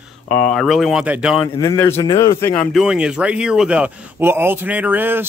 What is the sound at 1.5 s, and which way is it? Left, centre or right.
A man's voice, centre.